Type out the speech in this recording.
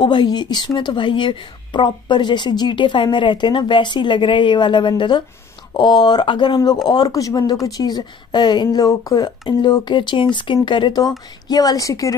ओ भाई इसमें तो भाई ये प्रॉपर जैसे GTA 5 में रहते हैं ना वैसे ही लग रहा है ये वाला बंदा तो। और अगर हम लोग और कुछ बंदों को चीज़ इन लोगों के चेंज स्किन करें तो ये वाले सिक्योरिटी।